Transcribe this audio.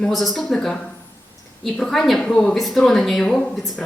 Мого заступника і прохання про відсторонення його від справи.